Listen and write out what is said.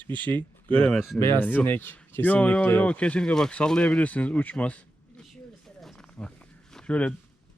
Bir şey göremezsiniz. yani. Yok. Beyaz sinek kesinlikle yok. Yo, kesinlikle bak sallayabilirsiniz, uçmaz. Bak, şöyle.